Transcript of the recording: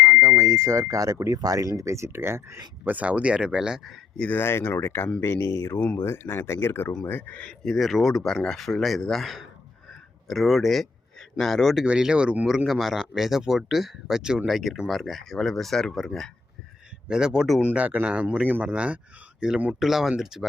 நான் தான் உங்கள் ஈஸ்வர், காரைக்குடி ஃபாரின்லேருந்து பேசிகிட்ருக்கேன். இப்போ சவுதி அரேபியாவில் இதுதான் எங்களுடைய கம்பெனி ரூமு, நாங்கள் தங்கியிருக்க ரூமு. இது ரோடு பாருங்கள், ஃபுல்லாக இதுதான் ரோடு. நான் ரோட்டுக்கு வெளியில் ஒரு முருங்கை மரம் விதை போட்டு வச்சு உண்டாக்கியிருக்கேன் பாருங்கள், எவ்வளோ பெருசாக இருக்குது பாருங்கள். விதை போட்டு உண்டாக்கின முருங்கை மரம் தான். இதில் முட்டுலாம் வந்துருச்சு பாருங்கள்.